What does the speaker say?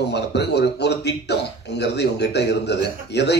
பிறகு ஒரு திட்டம்ங்கிறது இவங்ககிட்ட இருந்தது. எதை